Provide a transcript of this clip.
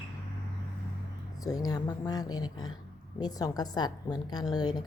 สวยงามมากๆเลยนะคะ มีสองกษัตริย์เหมือนกันเลยนะคะ